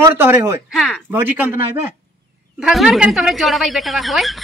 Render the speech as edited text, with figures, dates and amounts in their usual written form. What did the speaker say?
जोड़ तोहरे होए। हाँ। भौजी कम तो ना आइबे? भगवान करे तोहरे जोड़वाई बेटवा होए।